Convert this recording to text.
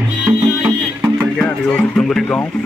चल गया यो डुंगरी गांव।